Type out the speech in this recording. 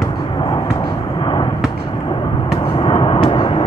(no speech)